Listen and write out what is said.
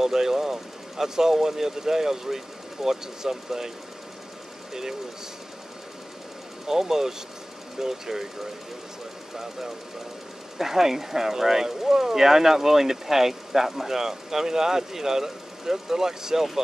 All day long. I saw one the other day. I was watching something, and it was almost military grade. It was like $5,000. I know, right? Like, whoa. Yeah, I'm not willing to pay that much. No, I mean, they're like cell phones.